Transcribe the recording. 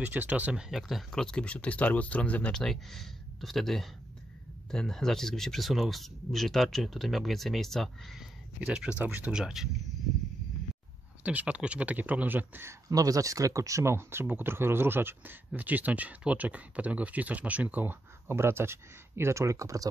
Oczywiście z czasem, jak te klocki by się tutaj starły od strony zewnętrznej, to wtedy ten zacisk by się przesunął bliżej tarczy, tutaj miałby więcej miejsca i też przestałby się tu grzać. W tym przypadku jeszcze był taki problem, że nowy zacisk lekko trzymał, trzeba było go trochę rozruszać, wycisnąć tłoczek, potem go wcisnąć maszynką, obracać i zaczął lekko pracować.